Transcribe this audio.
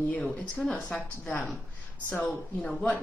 you. It's going to affect them. So, you know, what